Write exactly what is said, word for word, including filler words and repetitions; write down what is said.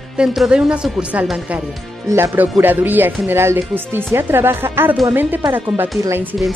Dentro de una sucursal bancaria. La Procuraduría General de Justicia trabaja arduamente para combatir la incidencia.